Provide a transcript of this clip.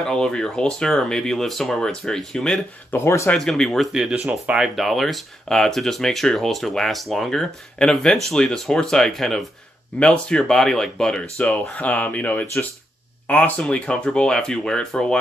All over your holster, or maybe you live somewhere where it's very humid, the horsehide is going to be worth the additional $5 to just make sure your holster lasts longer. And eventually this horsehide kind of melts to your body like butter. So, you know, it's just awesomely comfortable after you wear it for a while.